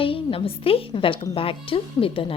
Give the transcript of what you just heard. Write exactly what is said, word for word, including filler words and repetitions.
నమస్తే, welcome back to మీతో.